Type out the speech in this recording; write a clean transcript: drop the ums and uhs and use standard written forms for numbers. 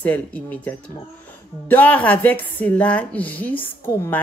Immédiatement. Dors avec cela jusqu'au matin.